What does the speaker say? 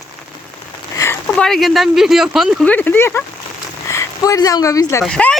পরে কিন্তু আমি ভিডিও বন্ধ করে দিয়া পড়ে যাম গা বিছলা।